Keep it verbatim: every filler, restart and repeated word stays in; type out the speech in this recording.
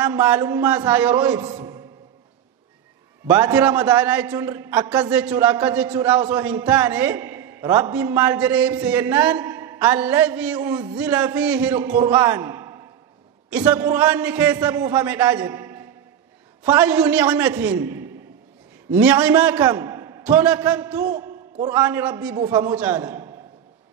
Maalummaa isaa yeroo ibsu, baatii Ramadaanaa jechuun akkas jechuudha, akkas jechuudha osoo hin taane, Rabbiin maal jedhee ibse jennaan, alladhii unzila fiihi alqur'aan, isa Qur'aanni keessa buufamedha jedhe. Fa'ayyu ni'matiin, ni'imaa kam, tola kamtu Qur'aanni Rabbii buufamuu caala?